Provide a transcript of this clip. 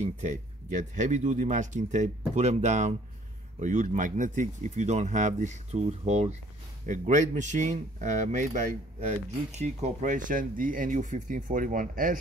Tape. Get heavy duty masking tape, put them down, or use magnetic if you don't have these two holes. A great machine made by Juki Corporation, DNU 1541S.